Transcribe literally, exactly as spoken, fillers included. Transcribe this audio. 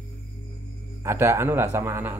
Ada anu lah sama anak.